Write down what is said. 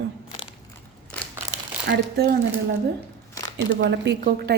അടുത്ത് വന്നിട്ടുള്ളത് ഇതുപോലെ പീക്കോക്ക്.